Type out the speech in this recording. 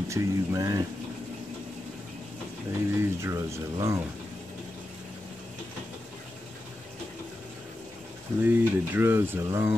To you, man. Leave these drugs alone. Leave the drugs alone.